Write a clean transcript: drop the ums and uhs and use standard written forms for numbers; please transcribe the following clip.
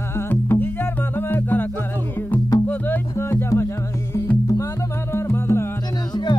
Ijar malama kara kara. Kodo inga jama jama. Malo malo malo.